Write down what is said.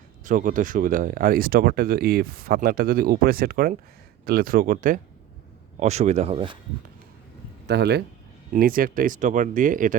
Throw করতে সুবিধা হয়। আর স্টপারটা ফাতনাটা যদি উপরে সেট করেন তাহলে থ্রো করতে অসুবিধা হবে। তাহলে নিচে একটা স্টপার দিয়ে এটা।